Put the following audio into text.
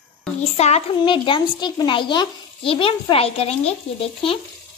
ये साथ हमने ड्रम स्टिक बनाई है, ये भी हम फ्राई करेंगे। ये देखें।